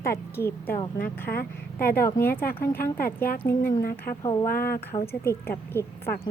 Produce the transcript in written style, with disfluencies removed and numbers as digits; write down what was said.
ตัดกลีบดอกนะคะ แต่ดอกนี้จะค่อนข้างตัดยากนิดนึงนะคะ เพราะว่าเขาจะติดกับอีกฝัก